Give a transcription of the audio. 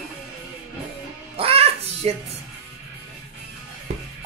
Ah, shit.